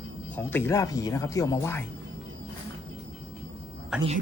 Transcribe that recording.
ของตีล่าผีนะครับ ที่เอามาไหว้ อันนี้ให้